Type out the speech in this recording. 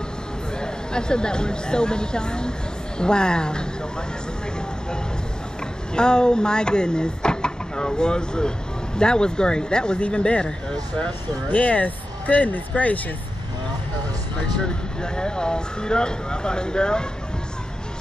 I've said that word so many times. Wow. Oh my goodness. How was it? That was great. That was even better. That was faster, right? Yes. Goodness gracious. Make sure to keep your feet up, coming down.